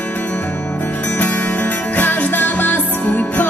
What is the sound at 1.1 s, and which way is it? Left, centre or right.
Music, left.